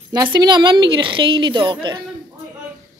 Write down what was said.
نسیم اینو من می‌گیری، خیلی داغه.